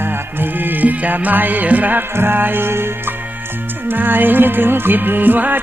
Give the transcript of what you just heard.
าตินี้จะไม่รักใคร ไหนถึงผิดว่า